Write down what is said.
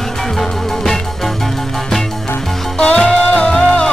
True. Oh.